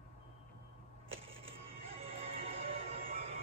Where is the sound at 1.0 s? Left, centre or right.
Centre.